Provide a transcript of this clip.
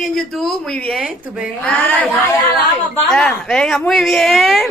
En YouTube, muy bien, estupenda. Ya, vamos, vamos. Ya, venga, muy bien.